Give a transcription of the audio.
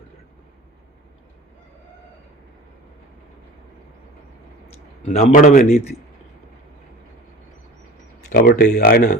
నమ్మడమే నీతి. కాబట్టి ఆయన